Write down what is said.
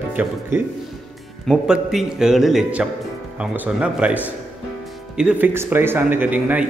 பிக்கப்புக்கு 37 லட்சம் அவங்க சொன்ன ப்ரைஸ். இது ஃபிக்ஸ் ப்ரைஸான்னு கேட்டிங்கன்னா